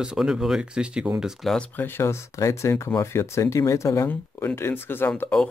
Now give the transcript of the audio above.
Ist ohne Berücksichtigung des Glasbrechers 13,4 cm lang und insgesamt auch.